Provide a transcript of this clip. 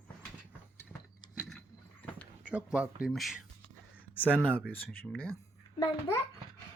Çok farklıymış. Sen ne yapıyorsun şimdi? Ben de.